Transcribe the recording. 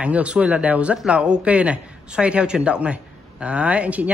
Ngược xuôi là đều rất là ok này, xoay theo chuyển động này. Đấy anh chị nhé.